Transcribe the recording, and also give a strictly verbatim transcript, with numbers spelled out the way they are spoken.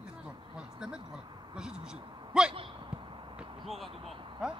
Voilà, c'était mettre, voilà. Tu vas juste bouger. Oui. Bonjour, Hein?